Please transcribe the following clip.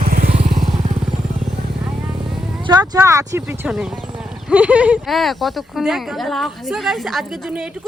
চ চ, আছি পিছনে। হ্যাঁ, কতক্ষণে। সো গাইস, আজকের জন্য এটুকু।